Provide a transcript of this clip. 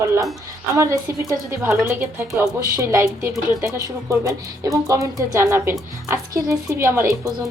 করলাম। আমার রেসিপিটা যদি ভালো লেগে থাকে অবশ্যই লাইক দিয়ে ভিডিও দেখা শুরু করবেন এবং কমেন্টে জানাবেন। আজকের রেসিপি আমার এই পর্যন্ত।